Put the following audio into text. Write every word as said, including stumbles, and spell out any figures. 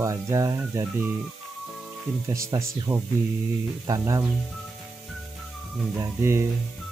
Aja jadi investasi hobi tanam menjadi.